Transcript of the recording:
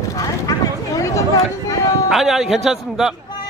여기 좀 봐주세요. 아니, 괜찮습니다.